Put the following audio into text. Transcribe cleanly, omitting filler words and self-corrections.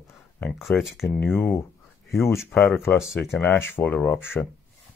and creating a new huge pyroclastic and ashfall eruption.